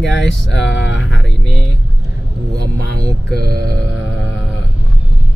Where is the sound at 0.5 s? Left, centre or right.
Left.